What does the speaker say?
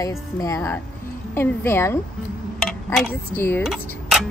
Placemat. And then I just used